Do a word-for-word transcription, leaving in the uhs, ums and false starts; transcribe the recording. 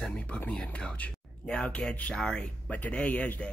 Send me, put me in, coach. No, kid, sorry, but today is the